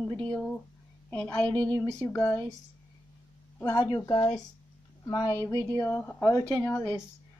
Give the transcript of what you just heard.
Video, and I really miss you guys. Without you guys, my video, our channel is.